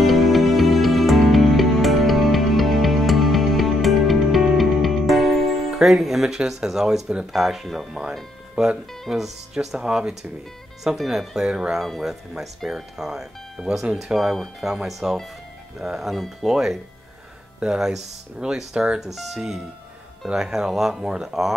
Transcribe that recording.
Creating images has always been a passion of mine, but it was just a hobby to me, something I played around with in my spare time. It wasn't until I found myself unemployed that I really started to see that I had a lot more to